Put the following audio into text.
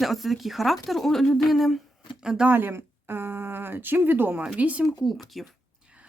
Оце такий характер у людини. Далі, чим відома? Вісім кубків.